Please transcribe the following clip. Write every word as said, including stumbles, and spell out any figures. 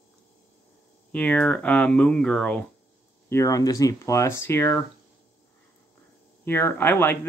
Here, uh, Moon Girl, here on Disney Plus here. Here, I like